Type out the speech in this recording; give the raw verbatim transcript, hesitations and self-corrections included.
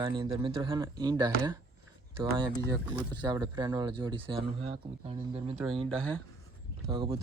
આની અંદર મિત્રો છે ને ઈંડા છે. તો અહીંયા બીજા કબૂતર છે, આપણે ફ્રેન્ડ વાળા જોડી છે, આનું છે. આ કબૂતરની અંદર મિત્રો ઈંડા છે. તો કબૂતર.